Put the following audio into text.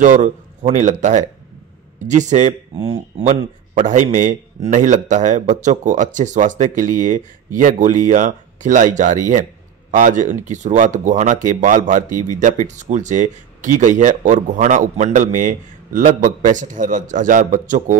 कमजोर होने लगता है, जिससे मन पढ़ाई में नहीं लगता है। बच्चों को अच्छे स्वास्थ्य के लिए यह गोलियां खिलाई जा रही है। आज उनकी शुरुआत गोहाना के बाल भारती विद्यापीठ स्कूल से की गई है और गोहाना उपमंडल में लगभग 65,000 बच्चों को।